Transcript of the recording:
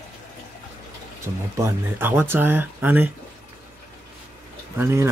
怎么办呢？啊，我知啊，按呢，按呢啦。